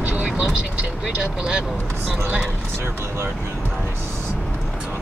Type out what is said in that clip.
George Washington Bridge upper level, on the left. Considerably larger than I.